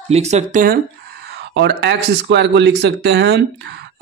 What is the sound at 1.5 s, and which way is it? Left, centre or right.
Speech, right.